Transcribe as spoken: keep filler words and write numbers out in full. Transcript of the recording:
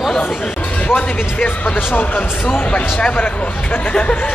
Вот и Витфест подошел к концу, большая барахолка.